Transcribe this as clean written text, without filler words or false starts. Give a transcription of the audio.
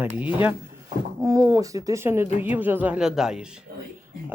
Марія. Мусі, ти ще не доїв, вже заглядаєш.